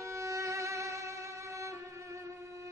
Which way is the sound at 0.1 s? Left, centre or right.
Right.